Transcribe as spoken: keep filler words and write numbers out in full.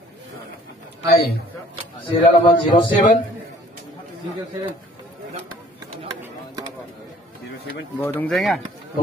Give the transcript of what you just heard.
Hai, serial number zero seven. Bo dongjenga.